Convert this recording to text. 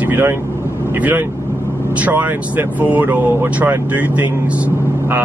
If you don't try and step forward or try and do things,